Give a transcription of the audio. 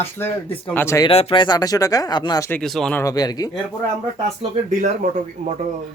আসলে ডিসকাউন্ট। আচ্ছা, এটা প্রাইস 2800 টাকা, আপনার আসলে কিছু অনার হবে আর কি। এরপরে আমরা টাচলকের ডিলার মোটো।